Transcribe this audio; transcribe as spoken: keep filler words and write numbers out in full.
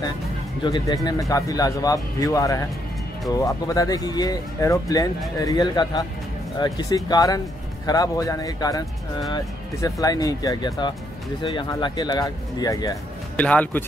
हैं, जो कि देखने में काफ़ी लाजवाब व्यू आ रहा है। तो आपको बता दें कि ये एरोप्लेन रियल का था, किसी कारण ख़राब हो जाने के कारण इसे फ्लाई नहीं किया गया था, जिसे यहाँ लाके लगा दिया गया है। फिलहाल कुछ।